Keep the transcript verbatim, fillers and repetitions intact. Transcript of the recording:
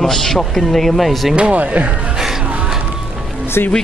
Shockingly amazing. Right. See, we.